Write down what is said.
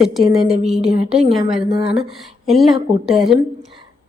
Set ചെയ്യുന്നതിന്റെ video ആയിട്ട് ഞാൻ വരുന്നതാണ്. എല്ലാ കൂട്ടുകാരും.